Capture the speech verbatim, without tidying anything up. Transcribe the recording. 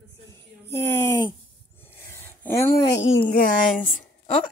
Yay. All right, you guys. Oh.